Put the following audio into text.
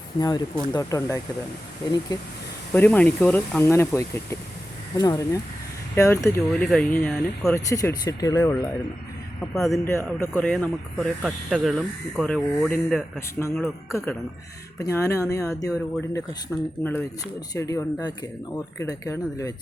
ഞാൻ ഒരു പൂന്തോട്ടം ഉണ്ടാക്കിയതാണ്. എനിക്ക് ഒരു മണിക്കൂർ അങ്ങനെ പോയി കിട്ടി എന്ന് പറഞ്ഞാൽ, രാവിലത്തെ ജോലി കഴിഞ്ഞ് ഞാൻ കുറച്ച് ചെടിച്ചട്ടികളേ ഉള്ളായിരുന്നു. അപ്പോൾ അതിന്റെ അവിടെ കുറേ നമുക്ക് കുറേ കട്ടകളും കുറേ ഓടിന്റെ കഷ്ണങ്ങളൊക്കെ കിടന്നു. അപ്പോൾ ഞാനാണെങ്കിൽ ആദ്യം ഒരു ഓടിന്റെ കഷ്ണങ്ങൾ വെച്ച് ഒരു ചെടി ഉണ്ടാക്കിയായിരുന്നു. ഓർക്കിഡൊക്കെയാണ് അതിൽ വെച്ചത്.